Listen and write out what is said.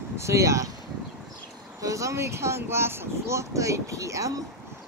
So yeah. So I'm gonna be counting glass at 4:30 p.m.